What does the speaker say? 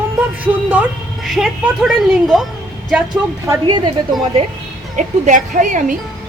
অসম্ভব সুন্দর শ্বেত পাথরের লিঙ্গ, যা চোখ ধাঁধিয়ে দেবে তোমাদের। একটু দেখাই আমি।